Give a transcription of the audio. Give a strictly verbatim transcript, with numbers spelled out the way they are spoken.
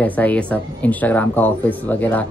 ऐसा ये सब इंस्टाग्राम का ऑफिस वगैरह।